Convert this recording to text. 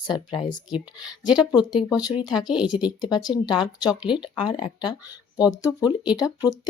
Surprise gift, যেটা প্রত্যেক বছরই থাকে। এই যে দেখতে পাচ্ছেন ডার্ক চকলেট আর একটা পদ্ম ফুল, এটা প্রত্যেক।